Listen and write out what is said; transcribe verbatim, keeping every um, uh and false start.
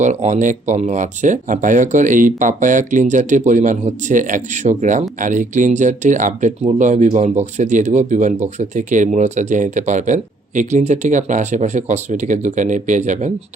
অনেক পণ্য আছে। আর বায়োঅ্যাকোয়ার এই পাপায়া ক্লিনজারটির পরিমাণ হচ্ছে একশো গ্রাম। আর এই ক্লিনজারটির আপডেট মূল্য আমি বিবরণ বক্সে দিয়ে দেবো, বিবরণ বক্সে থেকে এর মূল্যটা জেনে নিতে পারবেন। এই ক্লিনজারটিকে আপনার আশেপাশে কসমেটিকের দোকানে পেয়ে যাবেন।